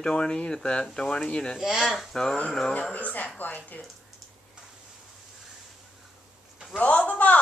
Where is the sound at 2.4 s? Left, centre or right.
Centre.